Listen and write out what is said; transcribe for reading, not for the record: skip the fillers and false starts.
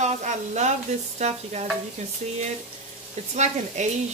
I love this stuff, you guys, if you can see it. It's like an Asian.